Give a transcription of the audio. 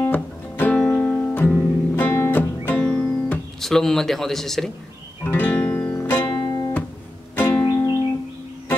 स्लोमोमा देखाउँदैछु यसरी।